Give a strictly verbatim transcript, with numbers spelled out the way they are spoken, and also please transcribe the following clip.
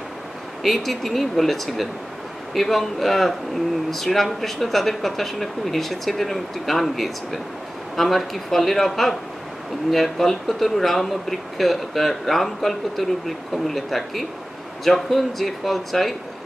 এইটি তিনি বলেছিলেন। এবং শ্রীরামকৃষ্ণ তাদের কথা শুনে খুব হেসেছিলেন এবং একটি গান গেয়েছিলেন, আমার কি ফলের অভাব, কল্পতরু রাম বৃক্ষ, রাম কল্পতরু বৃক্ষমূলে থাকি, যখন যে ফল চাই।